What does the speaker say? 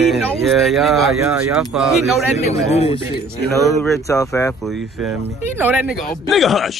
Yeah, y'all follow He know that nigga. You know, ripped off Apple, you feel me? He know that nigga. Nigga hush.